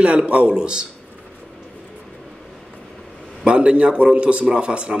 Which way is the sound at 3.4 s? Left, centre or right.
Right.